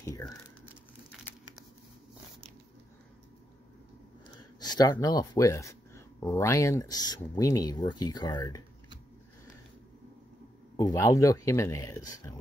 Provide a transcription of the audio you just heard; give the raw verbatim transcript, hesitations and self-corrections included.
Here. Starting off with Ryan Sweeney, rookie card. Ubaldo Jimenez.